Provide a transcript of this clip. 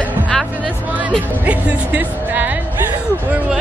After this one, is this bad or what?